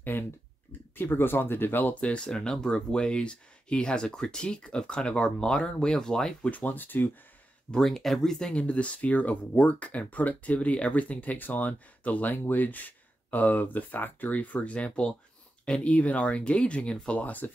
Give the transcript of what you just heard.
And Pieper goes on to develop this in a number of ways. He has a critique of kind of our modern way of life, which wants to bring everything into the sphere of work and productivity. Everything takes on the language of the factory, for example, and even our engaging in philosophy.